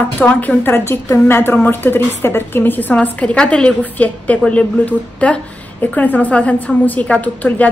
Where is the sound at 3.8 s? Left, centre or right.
Left.